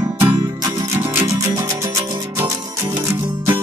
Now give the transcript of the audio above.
(no speech)